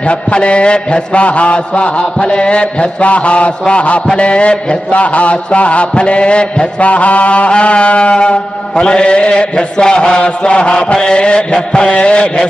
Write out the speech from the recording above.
फलेभ्यः स्वाहा स्वाहा फलेभ्यः स्वाहा स्वाहा फलेभ्यः स्वाहा स्वाहा फलेभ्यः स्वाहा फलेभ्यः स्वाहा स्वाहा फलेभ्यः फलेभ्यः।